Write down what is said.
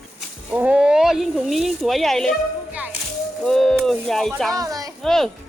โอ้โห ยิ่งถุงนี้ยิ่งสวยใหญ่เลย ลูกใหญ่ เออ ใหญ่จัง เออ